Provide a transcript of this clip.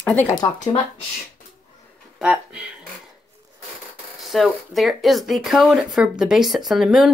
I think I talked too much. But, so there is the code for the Base Set Sun and Moon.